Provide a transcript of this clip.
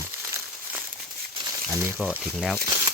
อันนี้ก็ถึงแล้ว